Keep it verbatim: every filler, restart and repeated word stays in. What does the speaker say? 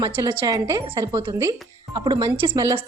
మచ్చలు వచ్చాయంటే సరిపోతుంది. అప్పుడు మంచి స్మెల్ వస్తుంది.